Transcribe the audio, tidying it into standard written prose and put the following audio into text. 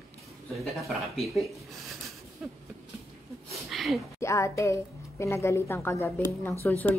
Salita ka, para ka pipi. Si ate, pinagalitan kagabi ng sulsul.